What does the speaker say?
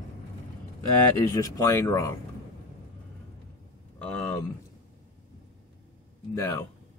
That is just plain wrong. No.